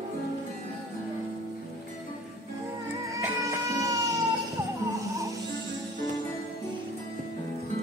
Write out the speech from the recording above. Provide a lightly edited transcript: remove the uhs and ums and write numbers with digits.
(no speech)